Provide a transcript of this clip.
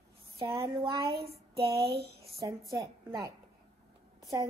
Sunrise, day, sunset, night.